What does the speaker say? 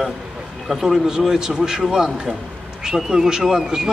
Которая называется вышиванка. Что такое вышиванка, знаете?